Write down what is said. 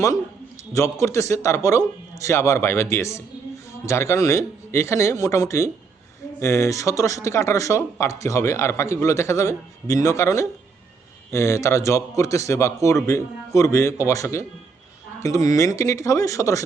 Job করতেছে, তারপরেও সে আবার ভাইবা দিয়েছে, যার কারণে এখানে মোটামুটি 1700 থেকে 1800 প্রার্থী হবে। আর বাকিগুলো দেখা যাবে ভিন্ন কারণে তারা জব করতেছে বা করবে প্রবাসকে, কিন্তু মেন ক্যান্ডিডেট হবে 1700।